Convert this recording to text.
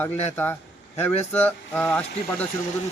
लागले आहेत. ह्यावेळेस आष्टी पाटोदा शिरूरमधून.